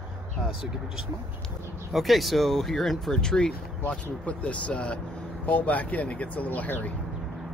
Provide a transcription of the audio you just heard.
So give me just a moment. Okay, so you're in for a treat. Watch me put this pole back in. It gets a little hairy.